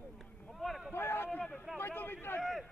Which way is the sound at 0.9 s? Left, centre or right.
Left.